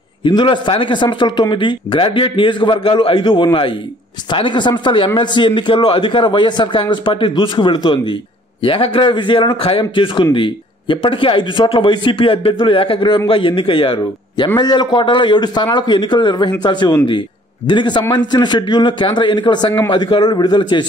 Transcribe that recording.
ఇందులో స్థానిక సంస్థలు 9, గ్రాడ్యుయేట్ నియోజకవర్గాలు 5 ఉన్నాయి. స్థానిక సంస్థల ఎమ్మెల్సీ ఎన్నికల్లో అధికార వైఎస్ఆర్ కాంగ్రెస్ పార్టీ దూసుకు వెళుతోంది. ఏకగ్రీవ విజయాలను ఖాయం చేసుకుంది. ఇప్పటికే 5 చోట్ల వైసీపీ అభ్యర్థులు ఏకగ్రీవంగా ఎన్నికయ్యారు. ఎమ్మెల్యేల కోటాలో 7 స్థానాలకు ఎన్నికలు నిర్వహించాల్సి ఉంది. దీనికి సంబంధించిన షెడ్యూల్ను కేంద్ర ఎన్నికల సంఘం అధికారులు విడుదల చేశారు.